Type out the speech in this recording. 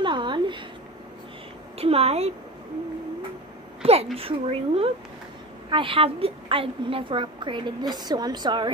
On to my bedroom. I've never upgraded this, so I'm sorry.